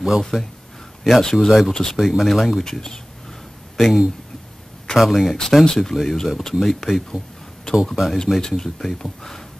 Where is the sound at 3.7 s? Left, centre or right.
Centre.